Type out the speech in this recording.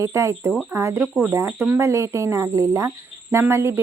ಲೇಟಾಯಿತು, ಆದರೂ ಕೂಡ ತುಂಬ ಲೇಟ್ ಏನಾಗಲಿಲ್ಲ ನಮ್ಮಲ್ಲಿ.